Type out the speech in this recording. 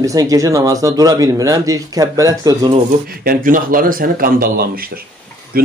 Sən gecə namazına dura bilmirəm. Deyir ki, kəbbələtkə zunubuk, yəni günahların səni qandallanmışdır.